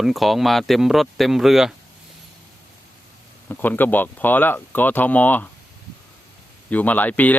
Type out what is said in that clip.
นของมาเต็มรถเต็มเรือ บางคนก็บอกพอแล้วกทม อยู่มาหลายปี